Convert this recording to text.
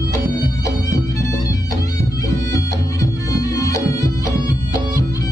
(no speech)